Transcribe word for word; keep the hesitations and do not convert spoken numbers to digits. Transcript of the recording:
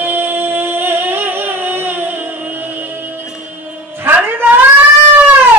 ଛାଡ଼ିଦେ।